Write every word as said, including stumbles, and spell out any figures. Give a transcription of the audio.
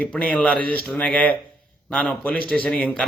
ಟಿಪ್ಪಣಿ ಇಲ್ಲ ರಿಜಿಸ್ಟರ್ನಾಗೆ. ನಾನು ಪೊಲೀಸ್ ಸ್ಟೇಷನ್ಗೆ ಹಿಂಗೆ.